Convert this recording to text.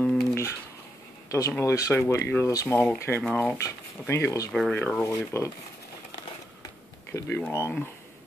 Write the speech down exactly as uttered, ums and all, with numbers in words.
Doesn't really say what year this model came out. I think it was very early, but could be wrong.